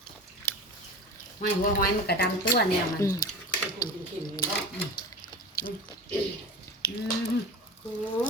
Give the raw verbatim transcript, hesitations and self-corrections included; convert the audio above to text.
ไม่หัวหอยมันกระดำตัวเนี่ยมัน อืม อืม โอ้